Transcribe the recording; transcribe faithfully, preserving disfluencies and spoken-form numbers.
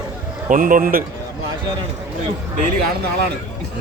ഉണ്ട് ഉണ്ട്. നമ്മൾ ആശാനാണ്, നമ്മൾ ഡെയിലി കാണുന്ന ആളാണ്.